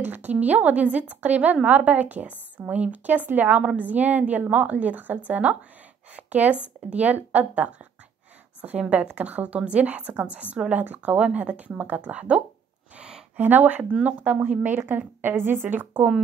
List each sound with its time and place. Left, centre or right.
0.0 s a woman's voice: right
12.9 s a sound: centre
13.4 s a woman's voice: right
14.8 s a woman's voice: right